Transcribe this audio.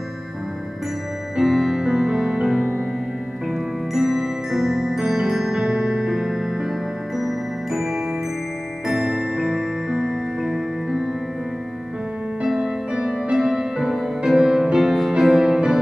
(no speech)